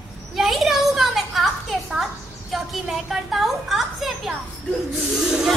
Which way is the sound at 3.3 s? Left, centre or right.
Centre.